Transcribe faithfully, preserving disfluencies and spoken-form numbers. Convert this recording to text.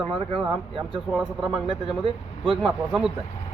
कारण आम- आमच्या सोळा सतरा मागण्या, त्याच्यामध्ये तो एक महत्त्वाचा मुद्दा आहे.